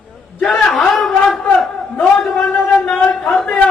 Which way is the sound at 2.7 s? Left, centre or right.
Left.